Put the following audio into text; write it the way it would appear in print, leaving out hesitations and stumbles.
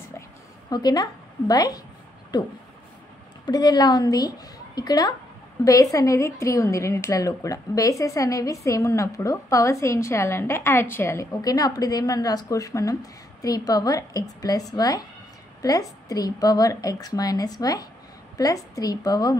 Y, ఓకేనా, by 2. ఇప్పుడు ఇది ఎలా ఉంది? ఇక్కడ బేస్ అనేది 3 ఉంది రెండిట్లలో కూడా. బేసెస్ అనేవి సేమ్ ఉన్నప్పుడు పవర్స్ ఏం చేయాలంటే యాడ్ చేయాలి, ఓకేనా. అప్పుడు ఇదేమని రాసుకోవచ్చు మనం? 3 power x plus y plus 3 power x minus y plus 3 power.